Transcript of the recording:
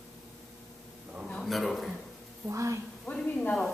No. Not okay. Why? What do you mean not